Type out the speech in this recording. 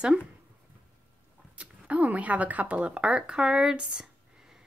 Oh, and we have a couple of art cards.